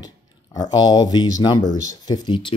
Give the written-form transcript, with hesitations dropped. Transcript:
Are all these numbers 52?